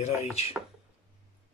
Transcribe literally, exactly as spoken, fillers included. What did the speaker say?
Era aici.